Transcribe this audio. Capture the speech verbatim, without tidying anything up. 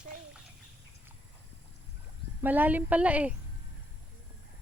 Malalim pala eh.